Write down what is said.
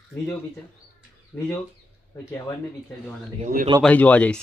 નહીં જવું પિક્ચર? નહીં જવું? પછી કહેવાનું ને પિક્ચર જોવાના લીધે હું એકલો પછી જોવા જઈશ.